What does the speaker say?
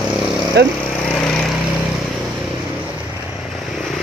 Đứng.